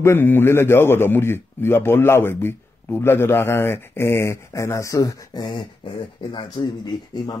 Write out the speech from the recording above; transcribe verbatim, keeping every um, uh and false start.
Gbẹ́nu mú lélẹ́jẹ̀ ọgọ̀dọ̀ múrie ní abọ́ láwẹ̀ gbé. Do lájọ̀dọ̀ aka ẹ̀ ẹ̀ na so ẹ̀ ẹ̀ na so ibi de.